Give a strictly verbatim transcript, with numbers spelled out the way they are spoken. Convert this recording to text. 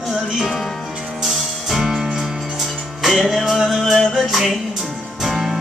Of you. Anyone who ever dreamed.